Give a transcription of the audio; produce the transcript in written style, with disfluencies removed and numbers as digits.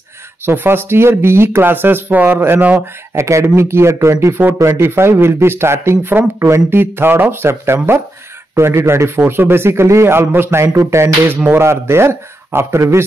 So first year BE classes for academic year 24-25 will be starting from 23rd of September 2024. So basically almost 9 to 10 days more are there, after which